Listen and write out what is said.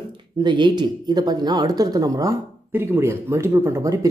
இந்த 18 இதை பார்த்தீங்கன்னா அடுத்தடுத்த நம்பராக பிரிக்க முடியாது, மல்டிபிள் பண்ணுற மாதிரி.